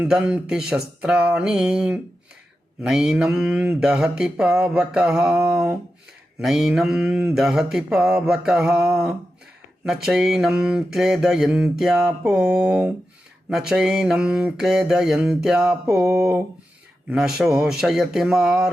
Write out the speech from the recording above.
చిందంతి శస్త్రాణి నైనం దహతి పావకః, నైనం దహతి పావకః. న చైనం క్లేదయంత్యాపో, న చైనం క్లేదయంత్యాపో, న శోషయతి.